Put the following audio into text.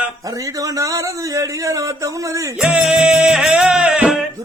రీటు వండారదు 7 ఏళ్ళ వద్ద ఉన్నది.